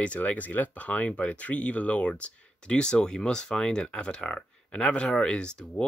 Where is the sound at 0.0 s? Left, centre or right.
Left.